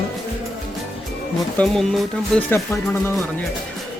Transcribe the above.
മൊത്തം 350 സ്റ്റെപ്പായിട്ടുണ്ടെന്നാണ് പറഞ്ഞു കേട്ടത്.